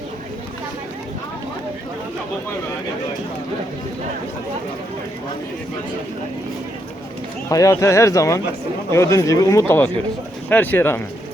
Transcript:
Hayata her zaman gördüğünüz gibi umutla bakıyoruz. Her şeye rağmen.